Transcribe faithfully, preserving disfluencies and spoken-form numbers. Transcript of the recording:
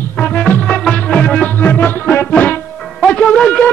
Ocho.